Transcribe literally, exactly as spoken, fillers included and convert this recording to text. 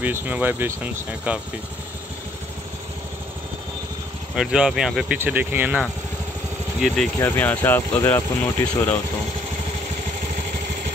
भी इसमें वाइब्रेशंस हैं काफ़ी। और जो आप यहाँ पे पीछे देखेंगे ना, ये देखिए आप यहाँ से, आप अगर आपको नोटिस हो रहा हो तो।